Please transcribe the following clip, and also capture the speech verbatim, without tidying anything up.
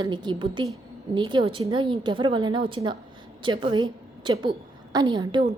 నీకు ఈ బుద్ధి నీకే వచ్చిందా, ఇంకెవరి వల్లైనా వచ్చిందా? చెప్పవే చెప్పు అని అంటూ.